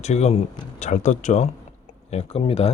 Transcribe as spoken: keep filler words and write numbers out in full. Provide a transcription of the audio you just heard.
지금 잘 떴죠? 예, 끕니다.